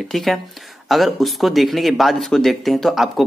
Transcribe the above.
ठीक है। अगर उसको देखने के बाद इसको देखते हैं तो आपको